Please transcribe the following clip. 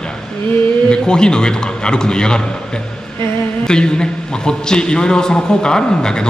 で、コーヒーの上とかって歩くの嫌がるんだって。っていうね、まあ、こっちいろいろその効果あるんだけど。